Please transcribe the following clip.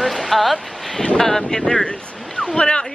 Up, and there is no one out here.